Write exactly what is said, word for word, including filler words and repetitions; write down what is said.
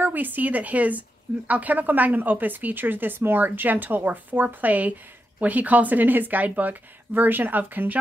We see that his alchemical magnum opus features this more gentle or foreplay, what he calls it in his guidebook, version of conjunction.